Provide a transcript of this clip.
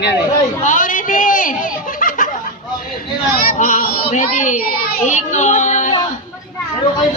Oh, ready? Oh, ready. Ikot.